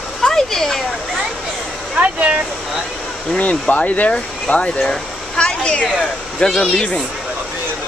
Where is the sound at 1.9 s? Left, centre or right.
Right.